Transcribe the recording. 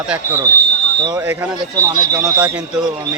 ত্যাগ করুন। তো এখানে দেখছেন অনেক জনতা কিন্তু।